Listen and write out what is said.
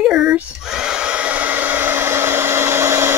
Cheers.